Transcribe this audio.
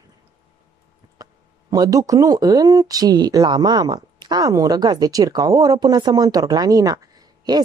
Mă duc nu în, ci la mama. Am un răgaz de circa o oră până să mă întorc la Nina.